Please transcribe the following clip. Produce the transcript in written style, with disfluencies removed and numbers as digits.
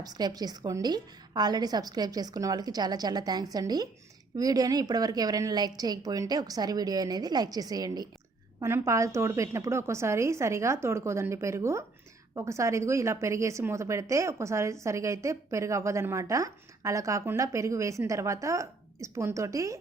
Subscribe చేసుకోండి. Already subscribe చేసుకున్న వాళ్ళకి చాలా చాలా thanks అండి. వీడియోని ఇప్పటివరకు ఎవరైనా లైక్ చేయకపోయింటే ఒకసారి వీడియో అనేది లైక్ చేసేయండి. మనం పాలు తోడు పెట్టినప్పుడు ఒక్కోసారి సరిగా తోడుకోదండి పెరుగు. ఒకసారి ఇదిగో ఇలా పెరిగేసి మూత పెడితే ఒక్కోసారి సరిగా అయితే పెరుగు అవ్వదనమాట. అలా కాకుండా పెరుగు వేసిన తర్వాత స్పూన్ తోటి.